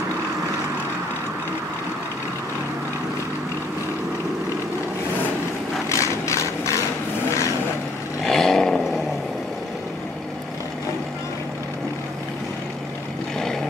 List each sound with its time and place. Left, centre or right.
5.9 s a sound: left
8.2 s vehicle: centre
13.4 s vehicle: centre